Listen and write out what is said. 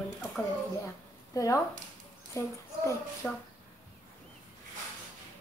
Ho cambiato idea, però senza specchio.